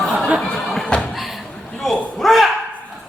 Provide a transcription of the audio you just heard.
뒤로 돌아!